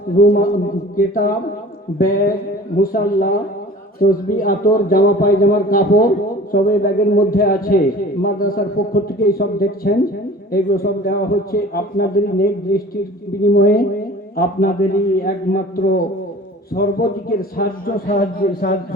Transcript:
রুমা, কেতাব, ব্যাগ, মুসাল্লা, তসবি, আতর, জামা পায়জামার কাপড় সব এই ব্যাগের মধ্যে আছে। মাদ্রাসার পক্ষ থেকে সব দেখছেন, এগুলো সব দেওয়া হচ্ছে আপনাদেরই নেক দৃষ্টির বিনিময়ে, আপনাদেরই একমাত্র সর্বদিকের সাহায্য।